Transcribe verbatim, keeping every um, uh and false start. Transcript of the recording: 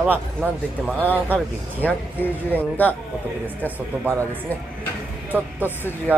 は何といってもあんカルビにひゃくきゅうじゅうえんがお得ですね。外腹ですね。ちょっと筋が。